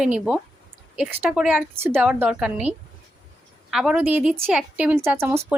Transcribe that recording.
নিব, এক্সট্রা করে আর কিছু দেওয়ার দরকার নেই। আবারও দিয়ে দিচ্ছি 1 টেবিল চা চামচ।